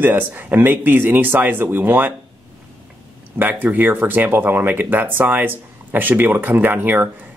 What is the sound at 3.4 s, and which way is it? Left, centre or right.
Speech, right.